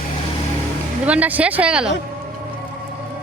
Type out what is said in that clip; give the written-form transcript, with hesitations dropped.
জীবনটা শেষ হয়ে গেল।